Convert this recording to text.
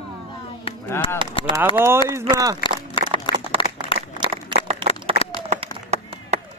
Bravo. Bravo Isma!